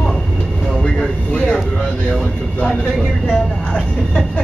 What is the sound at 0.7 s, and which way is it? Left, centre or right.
Vehicle, centre.